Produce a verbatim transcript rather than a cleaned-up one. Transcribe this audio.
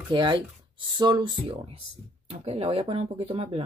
Que hay soluciones. Ok, la voy a poner un poquito más blanca.